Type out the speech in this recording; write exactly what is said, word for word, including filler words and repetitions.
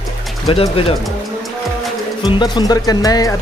गजब गजब, सुंदर सुंदर कन्याएं।